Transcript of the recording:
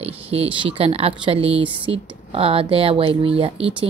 She can actually sit there while we are eating.